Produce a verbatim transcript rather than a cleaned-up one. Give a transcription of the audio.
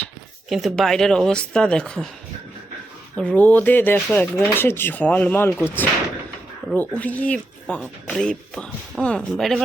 কিন্তু বাইরের অবস্থা দেখো, রোদে দেখো একবারে সে ঝলমল করছে। ওরে বাপরে বাপ, বাইরে।